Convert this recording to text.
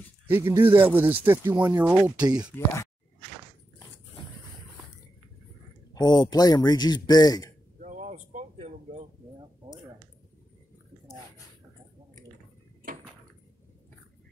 He can do that with his 51-year-old teeth. Yeah. Oh, play him, Reeg. He's big. Got a lot of spunk in him, though. Yeah, oh yeah.